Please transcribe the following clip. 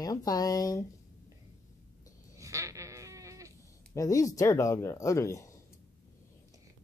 I'm fine. Man, these terror dogs are ugly.